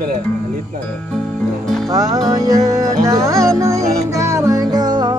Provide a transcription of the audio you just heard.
Ơ yơ đa nui gar gô.